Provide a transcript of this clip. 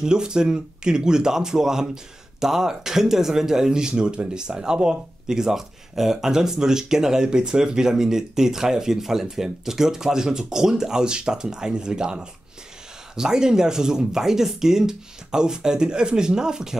Luft sind, die eine gute Darmflora haben, da könnte es eventuell nicht notwendig sein. Aber wie gesagt, ansonsten würde ich generell B12 und Vitamin D3 auf jeden Fall empfehlen. Das gehört quasi schon zur Grundausstattung eines Veganers. Weiterhin werde ich versuchen, weitestgehend auf den öffentlichen Nahverkehr